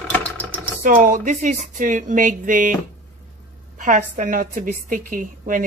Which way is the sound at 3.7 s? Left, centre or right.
Right.